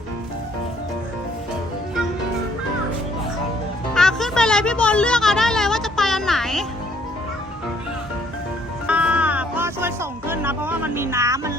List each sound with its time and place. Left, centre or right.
3.9 s music: centre
8.9 s music: centre